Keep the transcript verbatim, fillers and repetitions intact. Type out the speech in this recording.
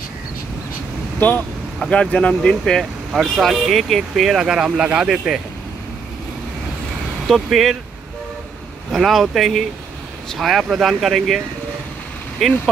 तो अगर जन्मदिन पे हर साल एक एक पेड़ अगर हम लगा देते हैं तो पेड़ घना होते ही छाया प्रदान करेंगे। इन।